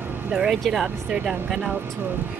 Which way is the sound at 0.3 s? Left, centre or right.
Centre.